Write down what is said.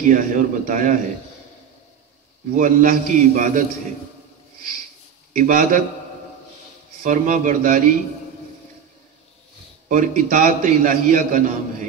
किया है और बताया है वो अल्लाह की इबादत है। इबादत फर्मा बरदारी और इताअत इलाहिया का नाम है।